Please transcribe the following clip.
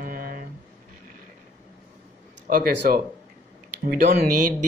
Okay, so we don't need